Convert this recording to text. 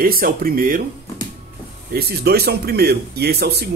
Esse é o primeiro. Esses dois são o primeiro e esse é o segundo.